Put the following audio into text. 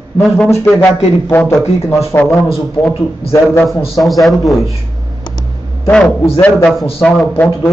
Nós vamos pegar aquele ponto aqui que nós falamos, o ponto zero da função 0, 2. Então, o zero da função é o ponto 2,